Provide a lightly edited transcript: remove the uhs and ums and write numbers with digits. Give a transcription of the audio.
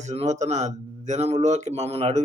నూతన దినములోకి మమ్మల్ని అడుగు.